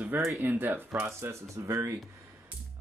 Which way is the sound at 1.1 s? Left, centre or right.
Right.